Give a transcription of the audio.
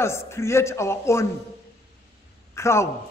Us create our own crown.